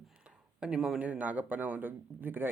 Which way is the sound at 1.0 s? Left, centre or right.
Right.